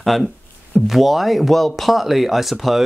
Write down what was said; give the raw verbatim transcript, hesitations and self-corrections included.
Um, why? Well, partly, I suppose,